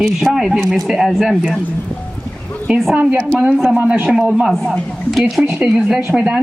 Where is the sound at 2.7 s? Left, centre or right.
Centre.